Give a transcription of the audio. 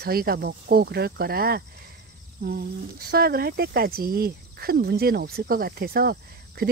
저희가 먹고 그럴 거라 수확을 할 때까지 큰 문제는 없을 것 같아서.